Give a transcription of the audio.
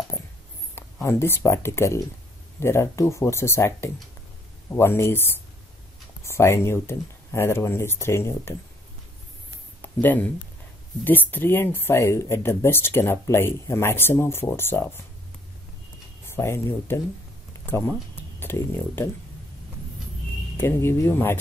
On this particle there are two forces acting. One is 5 Newton, another one is 3 Newton. Then this 3 and 5 at the best can apply a maximum force of 5 Newton, comma 3 Newton can give you maximum.